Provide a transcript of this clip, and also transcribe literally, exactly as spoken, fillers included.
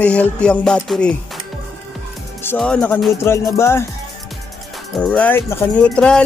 Healthy ang battery. So, naka-neutral na ba? Alright, naka-neutral.